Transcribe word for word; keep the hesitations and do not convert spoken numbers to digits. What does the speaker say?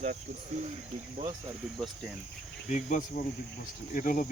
জাত করছি বিগ বস আর বিগ বস ten. Big বস এবং বিগ বস, এটা হলো।